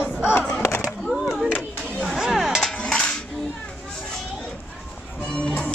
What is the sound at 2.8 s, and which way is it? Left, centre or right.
Cutlery, left.